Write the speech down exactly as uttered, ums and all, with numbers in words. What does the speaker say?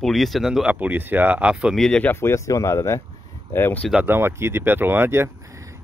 Polícia, a polícia, a família já foi acionada, né? É um cidadão aqui de Petrolândia.